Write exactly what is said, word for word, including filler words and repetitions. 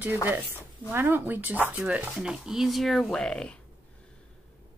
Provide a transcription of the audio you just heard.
Do this. Why don't we just do it in an easier way?